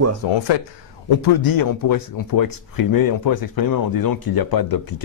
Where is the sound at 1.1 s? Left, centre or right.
Left.